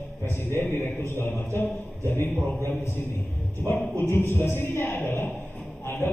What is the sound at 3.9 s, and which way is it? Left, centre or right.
A man's voice, left.